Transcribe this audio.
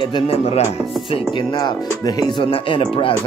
To memorize, taking off the haze on our enterprise.